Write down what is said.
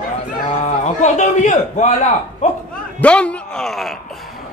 Voilà. Encore deux au milieu. Voilà. Hop. Donne.